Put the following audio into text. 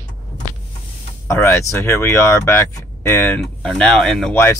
All right, so here we are back in, or now in the wife's